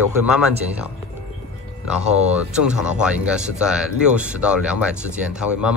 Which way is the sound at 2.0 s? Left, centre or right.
Centre.